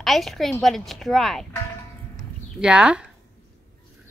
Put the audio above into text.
Ice cream, but it's dry. Yeah?